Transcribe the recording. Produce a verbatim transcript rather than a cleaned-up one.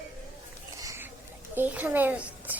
এখানে।